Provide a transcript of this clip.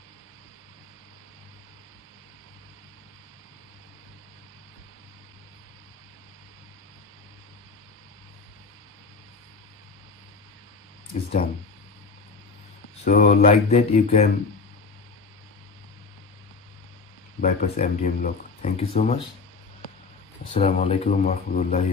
It's done. So like that you can bypass MDM lock. Thank you so much. Assalamu alaikum wa rahmatullahi.